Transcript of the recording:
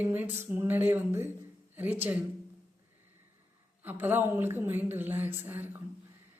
Minutes முன்னாடியே வந்து reach ஆகிடும். அப்போ தான் உங்களுக்கு மைண்டு ரிலாக்ஸாக இருக்கும்.